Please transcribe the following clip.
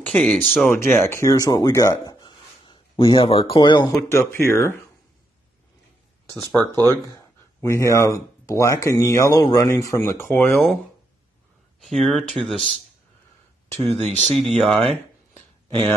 Okay, so Jack, here's what we got. We have our coil hooked up here to the spark plug. We have black and yellow running from the coil here to the CDI, and